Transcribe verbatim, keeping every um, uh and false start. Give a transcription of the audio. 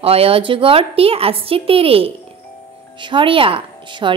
অয় অজগরটি আসছে তেরে। সরেয়া।